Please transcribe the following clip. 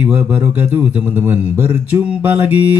Wabarakatuh teman-teman. Berjumpa lagi.